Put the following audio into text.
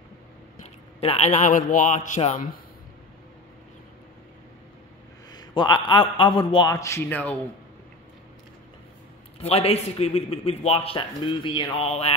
And I would watch, well, I would watch, you know, well, I basically, we'd watch that movie and all that.